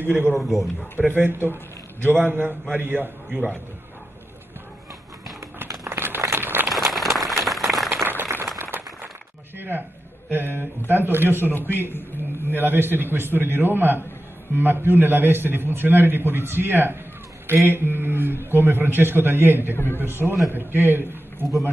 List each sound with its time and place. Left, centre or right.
0.0 s a man's voice: right
0.3 s speech: centre
1.5 s a man's voice: right
5.9 s crumpling: right
6.3 s a sound: right
6.7 s a sound: centre
7.9 s a sound: right
9.6 s a sound: right
10.3 s a man's voice: right
11.5 s a man's voice: left
12.4 s a man's voice: right
19.7 s a man's voice: left
20.2 s speech: centre
20.5 s a man's voice: right